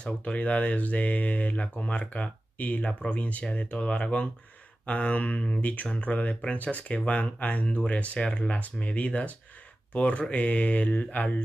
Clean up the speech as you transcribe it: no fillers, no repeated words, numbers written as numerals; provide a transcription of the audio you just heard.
Autoridades de la comarca y la provincia de todo Aragón han dicho en rueda de prensa que van a endurecer las medidas por el